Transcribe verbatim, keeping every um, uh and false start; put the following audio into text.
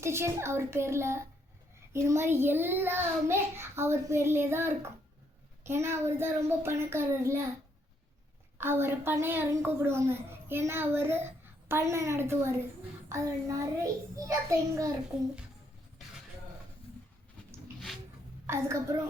Station அவர் பேரில். இது மாதிரி எல்லாமே அவர் பேர்லேயே தான் இருக்கும். ஏன்னா அவர் தான் ரொம்ப பணக்காரர்ல. அவரை பண்ணையாருன்னு கூப்பிடுவாங்க. ஏன்னா அவர் பண்ணை நடத்துவார். அதில் நிறைய தேங்காய் இருக்கும். அதுக்கப்புறம்.